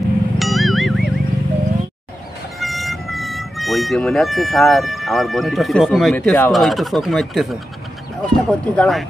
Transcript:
ওই যে মনে হচ্ছে স্যার আমার বন্ধু চোখ মারতেছে, ওই তো চোখ মারতেছে। ব্যবস্থা করতে দাঁড়াও।